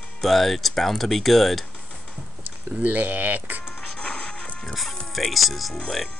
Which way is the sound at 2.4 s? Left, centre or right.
Right.